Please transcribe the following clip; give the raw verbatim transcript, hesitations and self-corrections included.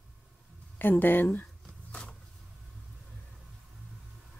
And then